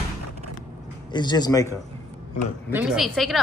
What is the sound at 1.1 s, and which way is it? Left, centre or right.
Speech, centre.